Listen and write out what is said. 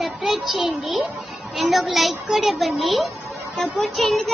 Subscribe చేయండి and ఒక like కూడా ఇవ్వండి, సపోర్ట్ చేయండి.